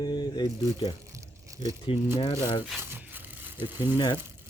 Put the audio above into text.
এই দুইটা, এই থিন্নার আর এই থিন্নার।